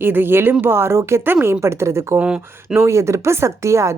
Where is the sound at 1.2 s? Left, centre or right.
Right.